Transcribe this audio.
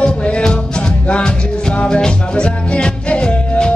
Well, gone too far as far as I can tell.